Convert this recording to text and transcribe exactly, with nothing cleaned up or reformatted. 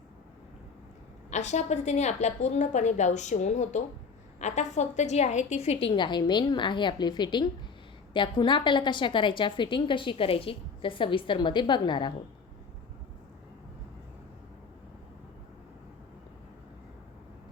अशा पद्धतीने आपला पूर्णपणे ब्लाऊज शिवून होतो. आता फक्त जी आहे ती फिटिंग आहे, मेन आहे आपली फिटिंग. त्या खुणा आपल्याला कशा करायच्या, फिटिंग कशी करायची तर सविस्तरमध्ये बघणार आहोत.